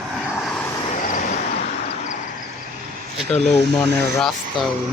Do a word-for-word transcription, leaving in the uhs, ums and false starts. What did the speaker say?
এটা হলো ওমানের রাস্তা।